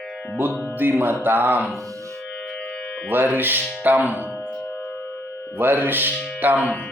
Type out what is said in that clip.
புத்திமதாம். வரிஷ்டம் வரிஷ்டம்.